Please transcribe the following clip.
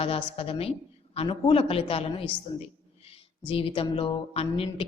వివాదాస్పదమై అనుకూల ఫలితాలను ఇస్తుంది. జీవితంలో అన్నింటి.